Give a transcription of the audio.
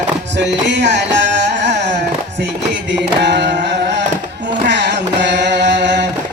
സല്ലി അലാ സയ്യിദിനാ മുഹമ്മദ്.